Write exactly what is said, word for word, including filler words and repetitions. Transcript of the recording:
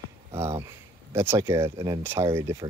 Um, that's like a, an entirely different